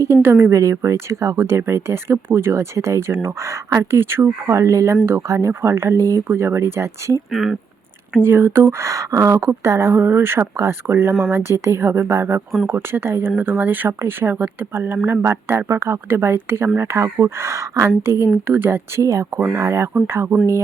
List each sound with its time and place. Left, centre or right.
0.0 s speech: right
3.9 s speech: right
4.4 s speech: right
6.2 s speech: right
7.3 s speech: centre
8.2 s speech: right
8.9 s speech: right
14.3 s speech: centre
14.7 s speech: right
18.4 s speech: right
19.0 s speech: right